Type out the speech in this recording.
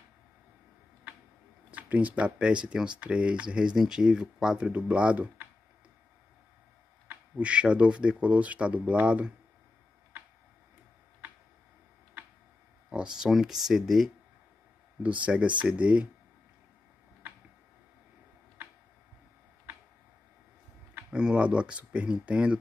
Príncipe da Pérsia tem uns 3. Resident Evil 4 dublado. O Shadow of the Colossus está dublado. Ó, Sonic CD do Sega CD. O emulador aqui Super Nintendo.